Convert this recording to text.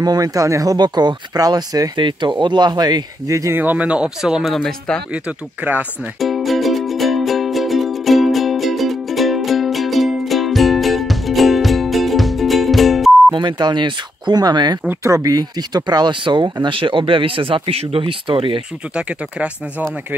Momentálne hlboko v pralese tejto odľahlej dediny lomeno obce lomeno mesta. Je to tu krásne. Momentálne skúmame útroby týchto pralesov a naše objavy sa zapíšu do histórie. Sú tu takéto krásne zelené.